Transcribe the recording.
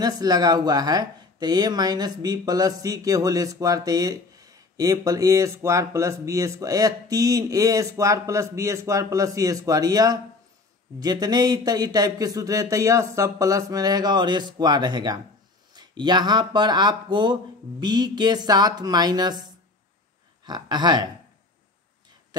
लगा हुआ है तो a minus b plus c के होल स्क्वायर, तो a square plus b square, ए तीन a square plus b square plus c square, यह जितने ही टाइप के सूत्र है तो यह सब प्लस में रहेगा और ए स्क्वायर रहेगा। यहाँ पर आपको b के साथ माइनस है। तो।